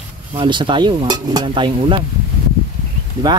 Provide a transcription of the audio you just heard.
Maalis na tayo, mabili lang tayong ulam. Di ba?